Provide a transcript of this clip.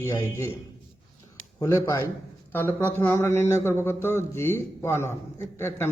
Ij হলে পাই। তাহলে প্রথমে আমরা নির্ণয় করব কত? G11। একটা।